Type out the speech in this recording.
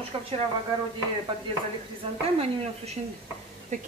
Вчера в огороде подрезали хризантемы, они у нас очень такие.